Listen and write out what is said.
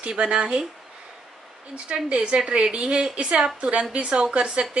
बना है। Instant desert ready है। इसे आप तुरंत भी सर्व कर सकते।